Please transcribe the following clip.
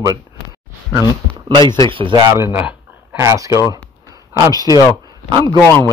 But and Lasix is out in the Haskell. I'm going with.